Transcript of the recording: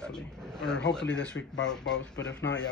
Or hopefully this week both, but if not, yeah.